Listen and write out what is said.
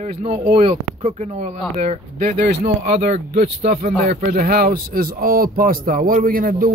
There is no oil, cooking oil in there. There is no other good stuff in there for the house. It's all pasta. What are we gonna do?